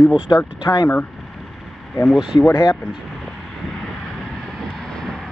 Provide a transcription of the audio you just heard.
We will start the timer and we'll see what happens.